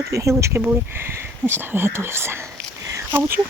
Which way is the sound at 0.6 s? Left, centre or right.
Right.